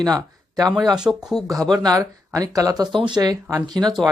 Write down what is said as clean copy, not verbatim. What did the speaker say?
त्यामुळे अशोक खूप घाबरणार आणि कलाचा संशय आणखीनच.